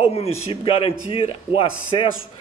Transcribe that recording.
Ao município garantir o acesso